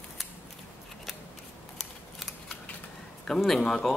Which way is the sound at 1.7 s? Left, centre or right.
Centre.